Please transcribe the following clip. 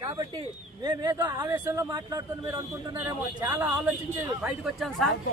కాబట్టి మేమేదో ఆవేశంలో మాట్లాడుతున్న మీరు అనుకుంటున్నారేమో, చాలా ఆలోచించి బయటకు వచ్చాం సార్.